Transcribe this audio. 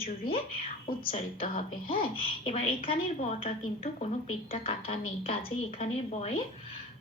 জড়িয়ে উচ্চারিত হবে। হ্যাঁ, এবার এখানের বটা কিন্তু কোনো পেটটা কাটা নেই, কাজেই এখানের বয়ে।